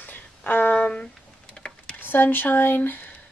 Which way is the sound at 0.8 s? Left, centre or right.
Centre.